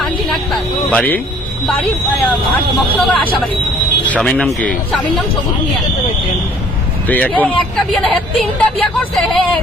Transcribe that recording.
আঞ্জিন আক্তার। বাড়ি? বাড়ি বক্সনগর আশাবাড়ি। স্বামীর নাম কি? স্বামীর নাম সবুজ মিয়া। তো এখন একটা বিয়ে না, তিনটা বিয়ে করছে।